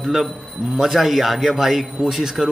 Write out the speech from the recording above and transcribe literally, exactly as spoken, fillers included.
मतलब मजा ही आ गया भाई। कोशिश करो।